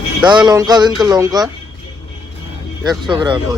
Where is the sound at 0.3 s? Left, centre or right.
Centre.